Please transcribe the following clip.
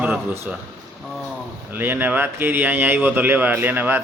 અમૃત પુષ્પ. એટલે એને વાત કરી, અહીંયા આવ્યો તો લેવા, એટલે એને વાત.